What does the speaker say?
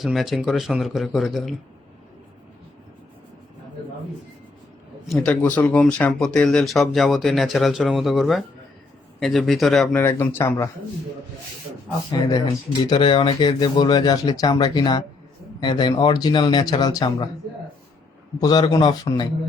Matching করে সুন্দর করে করে দেওয়া হলো। এটা গোসল, ঘুম, শ্যাম্পু, তেল জেল সব যাবতীয় ন্যাচারাল চুলের মতো করবে। এই যে ভিতরে আপনার একদম চামড়া, এই দেখেন ভিতরে অনেকে যে বলবে যে আসলে চামড়া কিনা, এই দেখেন অরিজিনাল ন্যাচারাল চামড়া, বোঝার কোনো অপশন নাই।